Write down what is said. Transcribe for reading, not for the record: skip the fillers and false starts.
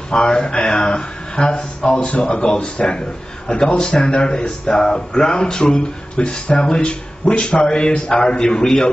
Has also a gold standard. A gold standard is the ground truth which establish which parities are the real.